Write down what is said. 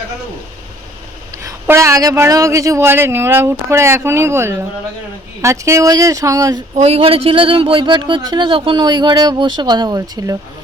ওরা আগে বারেও কিছু বলেনি, ওরা হুট করে এখনই বললো। আজকে ওই যে ওই ঘরে ছিল, তুমি বই পাঠ করছিলে, তখন ওই ঘরে বসে কথা বলছিল।